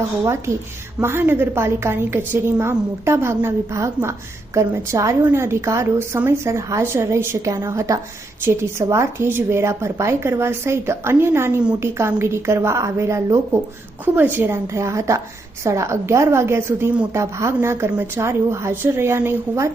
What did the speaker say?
હોવાથી મહાનગરપાલિકાની કચેરીમાં મોટાભાગના વિભાગમાં કર્મચારીઓ અને અધિકારીઓ સમયસર હાજર રહી શક્યા ન હતા, જેથી સવારથી જ વેરા ભરપાઈ કરવા સહિત અન્ય નાની મોટી કામગીરી કરવા આવેલા લોકો ખૂબ જ હેરાન થયા હતા. 11:30 વાગ્યા સુધી મોટાભાગના કર્મચારીઓ હાજર રહ્યા નહીં હોવાથી.